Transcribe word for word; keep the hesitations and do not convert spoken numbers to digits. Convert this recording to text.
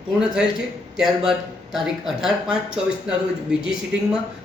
પૂર્ણ થયેલ છે. ત્યારબાદ તારીખ અઢાર પાંચ ચોવીસના રોજ બીજી સિટિંગમાં.